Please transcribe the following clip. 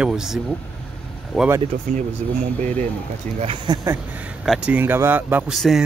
Buzibu wabadde tofunye buzibu mu mbeera eno, kati nga bakusenze.